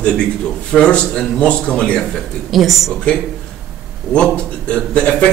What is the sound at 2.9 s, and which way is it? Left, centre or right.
A man's voice, centre.